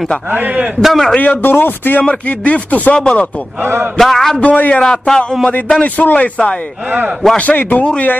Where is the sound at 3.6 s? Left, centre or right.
Right.